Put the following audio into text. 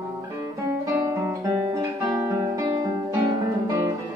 (no speech)